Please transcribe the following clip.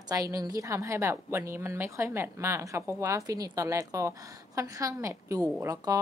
จัยหนึ่งที่ทำให้แบบวันนี้มันไม่ค่อย matte มากค่ะ เพราะว่า finish ตอนแรกก็ค่อนข้าง matte อยู่ แล้วก็